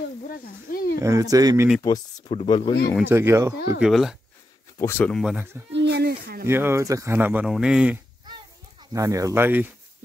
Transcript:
यहाँनिर चाहिँ mini post football पनि हुन्छ क्या हो, कोही कोही बेला पोस्टहरू पनि बनाएको छ। यो चाहिँ खाना बनाउने नानीहरूलाई।